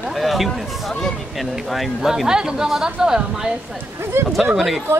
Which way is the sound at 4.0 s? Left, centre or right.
Right.